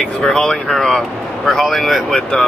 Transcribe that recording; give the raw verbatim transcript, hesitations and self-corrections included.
Because we're hauling her, uh, we're hauling it with uh,